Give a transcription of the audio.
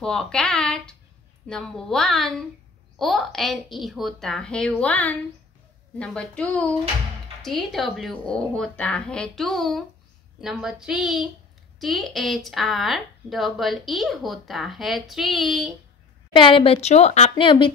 For cat. Number 1, ONE होता है 1। Number 2, TWO होता है 2। नंबर 3, THREE होता है 3। प्यारे बच्चों, आपने अभी